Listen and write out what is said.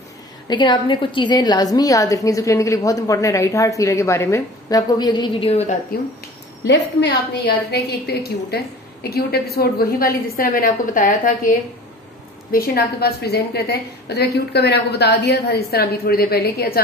लेकिन आपने कुछ चीजें लाजमी याद रखनी है जो क्लिनिकली बहुत इंपॉर्टेंट है right heart failure के बारे में। मैं आपको अभी अगली वीडियो में बताती हूँ। लेफ्ट में आपने याद रखना है कि एक तो एक्यूट है, एक्यूट एपिसोड वही वाली जिस तरह मैंने आपको बताया था कि पेशेंट आपके पास प्रेजेंट करता है, मतलब एक्यूट का मैंने आपको बता दिया था जिस तरह अभी थोड़ी देर पहले कि अचानक।